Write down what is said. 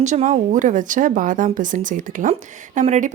கொஞ்சமாக ஊற வச்ச பாதாம் பிசின் சேர்த்துக்கலாம். நம்ம ரெடி.